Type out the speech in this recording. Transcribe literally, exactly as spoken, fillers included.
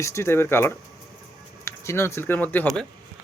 মিষ্টি টাইপের colour, chinon সিল্কের মধ্যে হবে।